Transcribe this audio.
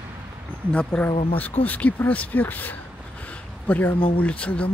Направо Московский проспект, прямо улица.